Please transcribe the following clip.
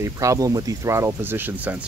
A problem with the throttle position sensor.